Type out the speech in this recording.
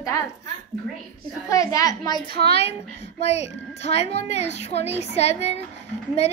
That. Great. You can play that. My time limit is 27 minutes.